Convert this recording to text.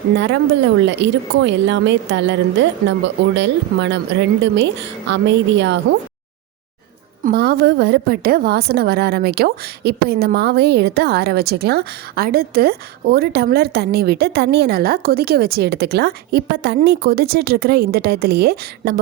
நரம்பில் உள்ள இறுக்கம் எல்லாமே தளர்ந்து நம்ம உடல் மனம் ரெண்டுமே அமைதியாகும். மாவு வறுப்பட்டு வாசனை வர ஆரம்பிக்கும். இப்போ இந்த மாவையும் எடுத்து ஆற வச்சுக்கலாம். அடுத்து ஒரு டம்ளர் தண்ணி விட்டு தண்ணியை நல்லா கொதிக்க வச்சு எடுத்துக்கலாம். இப்போ தண்ணி கொதிச்சிட்ருக்கிற இந்த டயத்துலையே நம்ம